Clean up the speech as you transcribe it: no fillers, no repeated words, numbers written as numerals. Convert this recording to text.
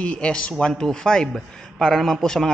S125. Para naman po sa mga